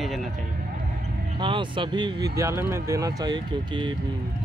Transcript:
देना चाहिए? हाँ, सभी विद्यालय में देना चाहिए क्योंकि।